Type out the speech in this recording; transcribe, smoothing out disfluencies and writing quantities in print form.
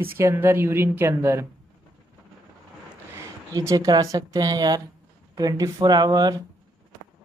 इसके अंदर, यूरिन के अंदर, ये चेक करा सकते हैं यार। 24 आवर।